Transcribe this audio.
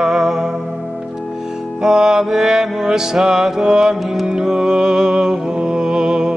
Habemus ad Dominum.